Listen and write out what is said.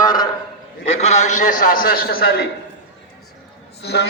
1966 साली.